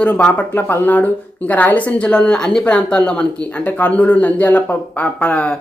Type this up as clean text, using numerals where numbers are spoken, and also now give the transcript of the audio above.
బాపట్ల, పల్నాడు, ఇంకా రాయలసీమ జిల్లాలోని అన్ని ప్రాంతాల్లో మనకి అంటే కర్నూలు, నంద్యాల,